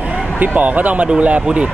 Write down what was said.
พี่ป๋อก็ต้องมาดูแลภูดิต